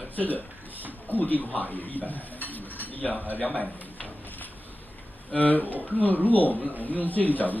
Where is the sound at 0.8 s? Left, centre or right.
Right.